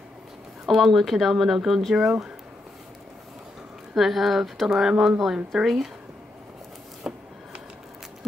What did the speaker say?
Along with Kendama no Gonjiro. And I have Doraemon Volume 3.